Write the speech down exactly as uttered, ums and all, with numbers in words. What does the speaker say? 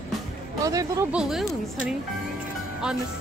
Oh, they're little balloons, honey. On the